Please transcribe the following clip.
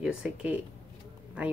Yo sé que hay